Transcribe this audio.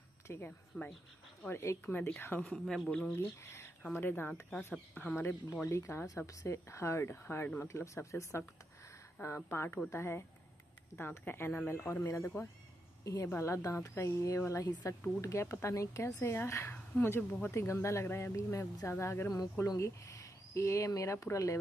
ठीक है, बाय। और एक मैं बोलूँगी, हमारे दांत का सब, हमारे बॉडी का सबसे हार्ड मतलब सबसे सख्त पार्ट होता है दांत का एनामेल। और मेरा देखो ये वाला दांत का ये वाला हिस्सा टूट गया, पता नहीं कैसे यार, मुझे बहुत ही गंदा लग रहा है। अभी मैं ज़्यादा अगर मुंह खोलूँगी ये मेरा पूरा लेवल।